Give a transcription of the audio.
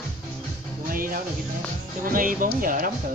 Quân Y đâu được. Quân Y 4 giờ đóng cửa.